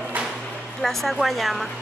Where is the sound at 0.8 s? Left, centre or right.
Centre.